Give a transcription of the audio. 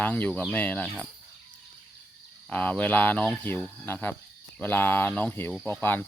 างอยู่กับแม่นะครับ เวลาน้องหิวนะครับ เวลาน้องหิวพ่อควาน